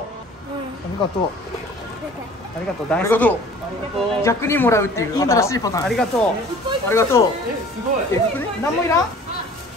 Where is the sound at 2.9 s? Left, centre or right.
Centre.